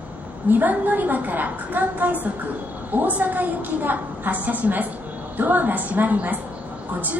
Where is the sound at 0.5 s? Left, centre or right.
Right.